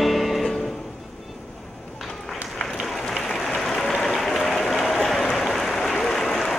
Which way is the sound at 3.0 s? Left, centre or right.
Centre.